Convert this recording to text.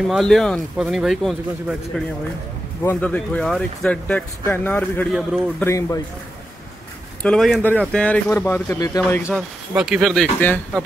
Himalayan, पता नहीं भाई कौन सी कौन सी बाइक्स खड़ी हैं भाई। वो अंदर देखो यार, एक ZX-10R भी खड़ी है bro, dream bike. चलो भाई अंदर जाते हैं यार, एक बार बात कर लेते हैं भाई के साथ, बाकी फिर देखते हैं।